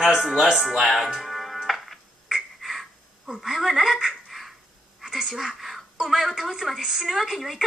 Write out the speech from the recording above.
Has less lag. お前は奈落。私はお前を倒すまで死ぬわけにはいか。